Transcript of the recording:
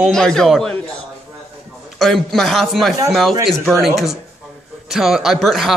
Oh my god. My half of my mouth is burning because I burnt half.